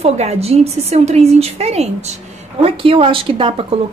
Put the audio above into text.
Folgadinho, precisa ser um trenzinho diferente. Então, aqui eu acho que dá pra colocar.